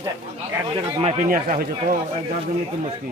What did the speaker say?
এক জায়গায় মাপে নিয়ে আসা হয়েছে তো, এক জায়গার জন্য তো মুশকিল।